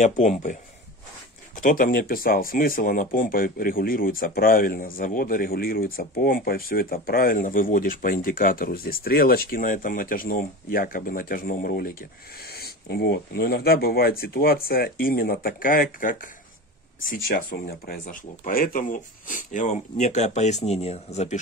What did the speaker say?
Помпы. Кто-то мне писал, смысл, она помпой регулируется правильно, с завода регулируется помпой, все это правильно, выводишь по индикатору здесь стрелочки на этом натяжном, якобы натяжном ролике. Вот. Но иногда бывает ситуация именно такая, как сейчас у меня произошло. Поэтому я вам некое пояснение запишу.